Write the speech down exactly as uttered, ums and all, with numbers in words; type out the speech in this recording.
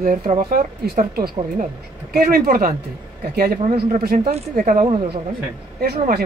Trabajar y estar todos coordinados. ¿Qué es lo importante? Que aquí haya por lo menos un representante de cada uno de los organismos. Sí. Eso es lo más.